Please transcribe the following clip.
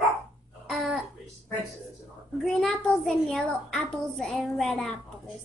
Green apples and yellow apples and red apples.